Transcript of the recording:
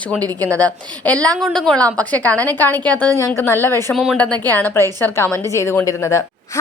കൊണ്ടിരിക്കുന്നത്. എല്ലാം കൊണ്ടും കൊള്ളാം, പക്ഷെ കണ്ണനെ കാണിക്കാത്തത് ഞങ്ങൾക്ക് നല്ല വിഷമമുണ്ടെന്നൊക്കെയാണ് പ്രേക്ഷകർ കമന്റ് ചെയ്തുകൊണ്ടിരുന്നത്.